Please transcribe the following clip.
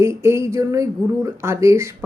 এই জন্যই গুরুর আদেশ।